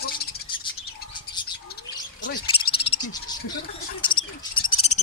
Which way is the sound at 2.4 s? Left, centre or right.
Centre.